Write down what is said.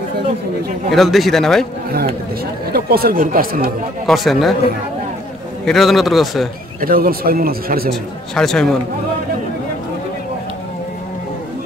এটা তো দেশি তাই না ভাই? হ্যাঁ, এটা দেশি। এটা কসের গরু, পার্সেন্ট গরু। করছেন না? এটার ওজন কত আছে? এটা ওজন 6 মণ আছে, 6.5 মণ। 6.5 মণ।